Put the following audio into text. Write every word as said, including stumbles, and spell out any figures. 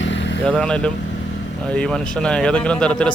ഏതാണേലും ഈ മനുഷ്യനെ ഏതെങ്കിലും തരത്തിൽ.